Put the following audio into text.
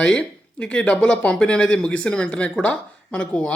ఇక ఈ డబ్బుల పంపిణీ అనేది ముగిసిన వెంటనే కూడా మనకు.